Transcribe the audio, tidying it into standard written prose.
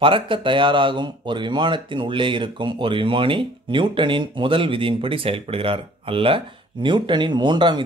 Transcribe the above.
பறக்க தயாராகும் ஒரு விமானத்தின் உள்ளே இருக்கும் ஒரு விமானி நியூட்டனின் முதல் விதியின்படி செயல்படுகிறார் அல்ல, நியூட்டனின் மூன்றாம்.